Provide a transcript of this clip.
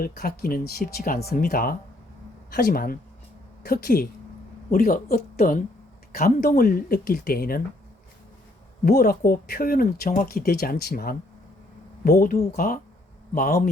갖기는 쉽지가 않습니다. 하지만 특히 우리가 어떤 감동을 느낄 때에는 무엇라고 표현은 정확히 되지 않지만 모두가 마음이